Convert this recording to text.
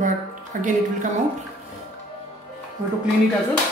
But again it will come out. We have to clean it as well.